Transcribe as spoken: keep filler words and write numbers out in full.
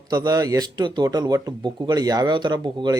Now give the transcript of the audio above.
ಮೊತ್ತದ ಎಷ್ಟು ಟೋಟಲ್ ಒಟ್ಟು ಬುಕ್ಕುಗಳು, ಯಾವ್ಯಾವ ಥರ ಬುಕ್ಕುಗಳು.